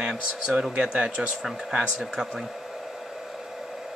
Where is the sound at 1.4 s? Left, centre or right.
Centre.